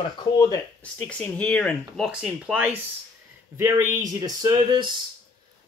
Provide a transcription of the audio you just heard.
Got a cord that sticks in here and locks in place. Very easy to service.